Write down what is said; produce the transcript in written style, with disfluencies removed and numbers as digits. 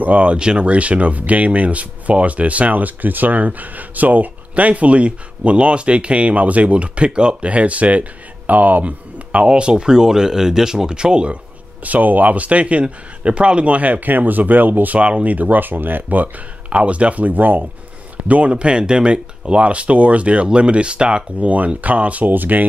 generation of gaming as far as the sound is concerned. So thankfully, when launch day came, I was able to pick up the headset. I also pre-ordered an additional controller. So I was thinking they're probably going to have cameras available, so I don't need to rush on that. But I was definitely wrong. During the pandemic, a lot of stores, they're limited stock on consoles, games.